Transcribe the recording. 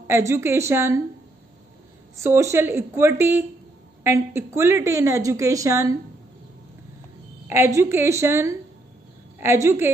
Education, social equity and equality in education, education.